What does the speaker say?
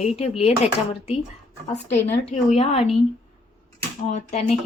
ठेवली आहे, त्याच्यावरती हा स्टेनर ठेवूया आणि त्याने.